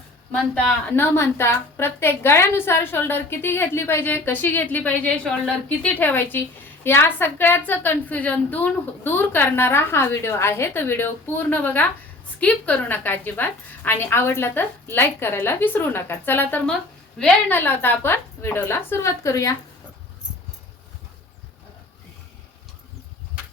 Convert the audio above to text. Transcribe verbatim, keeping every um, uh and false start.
म्हणता न म्हणता प्रत्येक गळ्यानुसार शोल्डर किती घेतली पाहिजे, कशी घेतली पाहिजे, शोल्डर किती ठेवायची, या सगळ्याचं कन्फ्युजन दूर दूर करणारा हा व्हिडिओ आहे. तर व्हिडिओ पूर्ण बघा, स्किप करू नका अजिबात आणि आवडला तर लाईक करायला विसरू नका. चला तर मग वेळ न लावता आपण व्हिडिओला सुरुवात करूया.